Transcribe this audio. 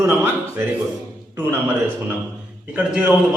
2 number, very good, 2 number వేసుకున్నాం. ఇక్కడ 0 ఉంది.